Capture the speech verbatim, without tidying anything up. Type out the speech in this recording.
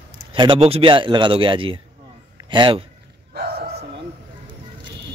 Setup box भी लगा दोगे आज ही? है। सामान।